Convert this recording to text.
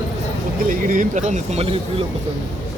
వద్దులే, ఈడు ఏం ప్రసాదం తీసుకో, మళ్ళీ క్యూలోకి వస్తుంది.